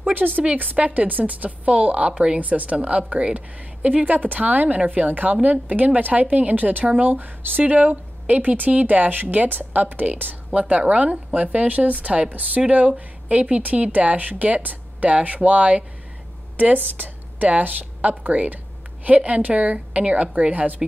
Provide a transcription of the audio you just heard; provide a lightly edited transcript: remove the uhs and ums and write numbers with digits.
Which is to be expected since it's a full operating system upgrade. If you've got the time and are feeling confident, begin by typing into the terminal sudo apt-get update. Let that run. When it finishes, type sudo apt-get-y dist-upgrade. Hit enter, and your upgrade has begun.